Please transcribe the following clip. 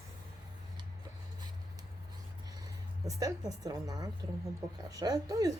Następna strona, którą Wam pokażę, to jest